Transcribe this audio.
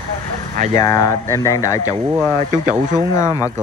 Giờ em đang đợi chú chủ xuống mở cửa.